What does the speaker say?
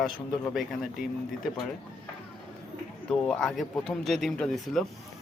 সুন্দরভাবে এখানে ডিম দিতে পারে। তো আগে প্রথম যে ডিমটা দিছিল